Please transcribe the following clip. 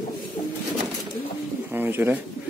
Ona görə.